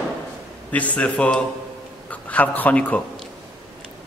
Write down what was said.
This is for half conical.